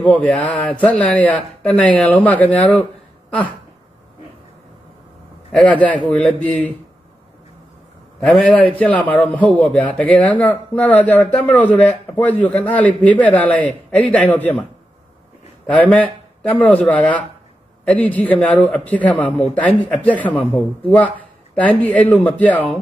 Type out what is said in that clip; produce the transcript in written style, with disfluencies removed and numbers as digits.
ပေါ့ဗျာ။ ဇက်လန်တွေက တနိုင်ငံလုံးမှာ ခင်ဗျားတို့ အာအဲ့ကကြရင် ကိုယ်လည်းပြေး။ ဒါပေမဲ့ အဲ့ဒါတွေဖြစ်လာမှာတော့ မဟုတ်ဘူးဗျာ။ တကယ်တမ်းတော့ ခုနကတော့ကျတော့ တက်မတော်ဆိုတဲ့အဖွဲ့ကြီးကို ခဏလေးဘေးပဲ့ထားလိုက်ရင် အဲ့ဒီတိုင်တော့ဖြစ်မှာ။ ဒါပေမဲ့ တက်မတော်ဆိုတာက အဲ့ဒီထီခင်ဗျားတို့အဖြစ်ခံမှာမဟုတ်၊ တိုင်းပြည်အပြက်ခံမှာမဟုတ်ဘူး။ သူက တိုင်းပြည်အဲ့လိုမပြတ်အောင်။